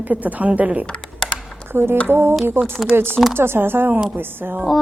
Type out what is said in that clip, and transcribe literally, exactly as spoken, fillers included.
피트 단델리오. 그리고 이거 두 개 진짜 잘 사용하고 있어요.